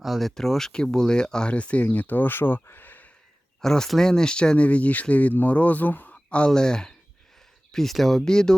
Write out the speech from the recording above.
Але трошки були агресивні, тому що рослини ще не відійшли від морозу, але після обіду.